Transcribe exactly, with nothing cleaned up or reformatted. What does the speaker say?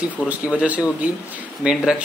Force की वजह से होगी। Main direction.